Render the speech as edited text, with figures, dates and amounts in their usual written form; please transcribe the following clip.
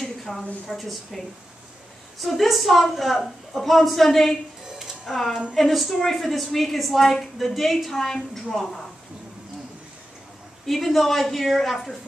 To come and participate. So this song, Palm Sunday, and the story for this week is like the daytime drama. Even though I hear after